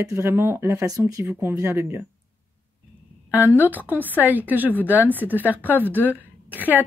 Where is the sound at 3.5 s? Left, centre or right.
Right.